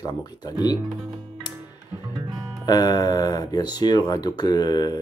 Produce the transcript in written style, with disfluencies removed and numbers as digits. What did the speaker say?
La Mauritanie. Bien sûr هادوك.